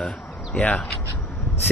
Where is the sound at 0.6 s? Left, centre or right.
Centre.